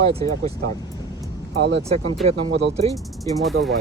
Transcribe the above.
Якось так. Але це конкретно Model 3 і Model Y.